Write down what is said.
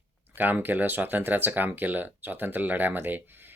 काम केलं, स्वातंत्र्याचं काम केलं, स्वातंत्र्य लढ्यामध्ये.